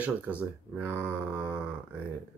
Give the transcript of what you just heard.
כזה.